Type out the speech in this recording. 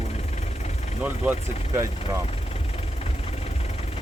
0,25 грам.